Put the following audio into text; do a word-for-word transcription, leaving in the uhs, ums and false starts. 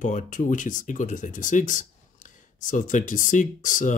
Power two, which is equal to thirty-six. So thirty-six uh,